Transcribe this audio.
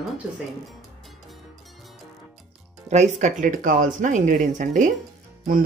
చూసేయండి. Rice cutlet కావాల్సిన ingredients అండి. ముందు.